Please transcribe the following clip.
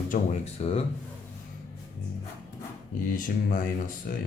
0.5x 20 마이너스.